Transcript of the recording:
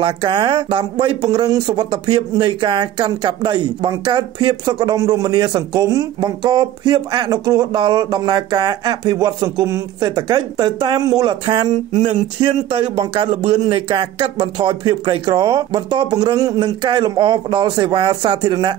លាការ ដើម្បីពង្រឹងសុវត្ថិភាពនៃការកាន់កាប់ដី បង្កើតភាពសុខដុមរមនាសង្គម បង្កភាពអនុគ្រោះដល់ដំណើរការអភិវឌ្ឍសង្គមសេដ្ឋកិច្ចទៅតាមមូលដ្ឋាន និងឈានទៅបង្កើតល្បឿននៃការកាត់បន្ថយភាពក្រីក្រ បន្តពង្រឹងនិងកែលម្អផ្ដល់សេវាសាធារណៈ។